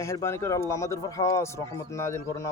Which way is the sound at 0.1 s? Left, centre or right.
Centre.